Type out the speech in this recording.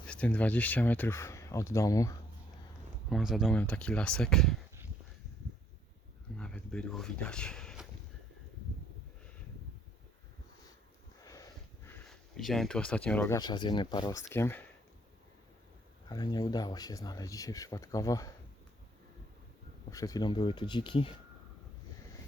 Jestem 20 metrów od domu. Mam za domem taki lasek. Nawet bydło widać. Widziałem tu ostatnio rogacza z jednym parostkiem, ale nie udało się znaleźć dzisiaj przypadkowo, bo przed chwilą były tu dziki.